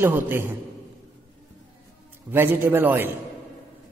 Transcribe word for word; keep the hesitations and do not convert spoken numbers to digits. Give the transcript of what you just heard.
होते हैं, vegetable oil.